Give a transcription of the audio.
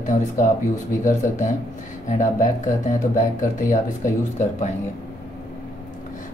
और इसका आप यूज़ भी कर सकते हैं। एंड आप बैक करते हैं तो बैक करते ही आप इसका यूज़ कर पाएंगे।